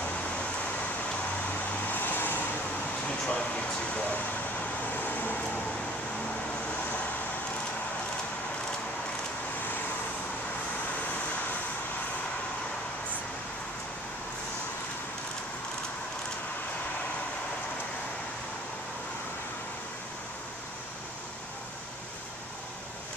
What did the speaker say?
I'm just going to try and YouTube.